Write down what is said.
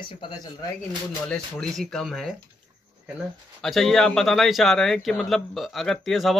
इससे पता चल रहा है कि इनको नॉलेज थोड़ी सी कम है, है ना। अच्छा, ये आप बताना ही चाह रहे हैं कि मतलब अगर तेज़ हवा।